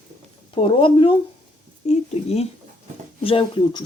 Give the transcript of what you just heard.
Пороблю і тоді вже включу.